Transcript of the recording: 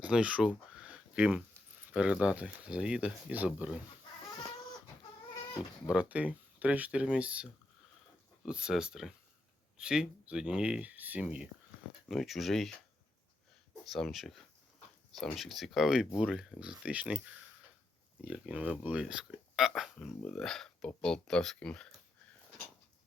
Знайшов ким передати, заїде і забере. Тут брати 3-4 місяці, тут сестри. Всі з однієї сім'ї. Ну і чужий самчик. Самчик цікавий, бурий, екзотичний. Як він виблискує. А, він буде по полтавським.